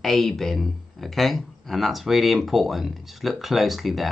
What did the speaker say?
Abin, okay? And that's really important. Just look closely there.